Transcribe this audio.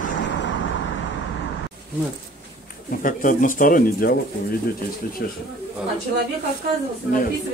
Ну, как-то односторонний диалог вы ведете, если честно. А человек отказывался подписывать.